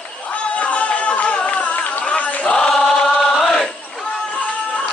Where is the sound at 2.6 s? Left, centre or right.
Centre.